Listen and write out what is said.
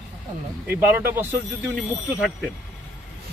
এই 12টা বছর যদি উনি মুক্ত থাকতেন।